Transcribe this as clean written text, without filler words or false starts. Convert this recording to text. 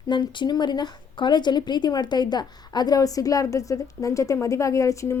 ನಾನು ಚಿನ್ನುಮರಿನ ಕಾಲೇಜಲ್ಲಿ ಪ್ರೀತಿ ಮಾಡ್ತಾ ಇದ್ದ, ಆದರೆ ಅವಳು ಸಿಗ್ಲಾರ್ದ ಜೊತೆ ನನ್ನ ಜೊತೆ ಮದುವೆ ಆಗಿದ್ದಾಳೆ ಚಿನ್ನು.